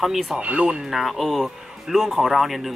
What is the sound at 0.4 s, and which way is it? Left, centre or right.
Speech, right.